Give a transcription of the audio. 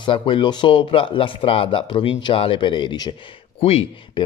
Quello sopra la strada provinciale per Erice. Qui, per